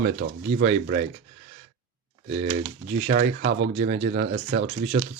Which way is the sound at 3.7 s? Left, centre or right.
Centre.